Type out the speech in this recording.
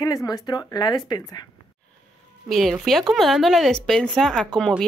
Les muestro la despensa. Miren, fui acomodando la despensa a como vi.